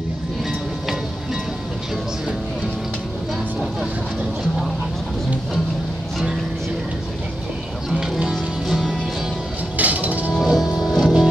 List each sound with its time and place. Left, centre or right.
8.0 s music: centre
9.8 s music: right
10.4 s music: centre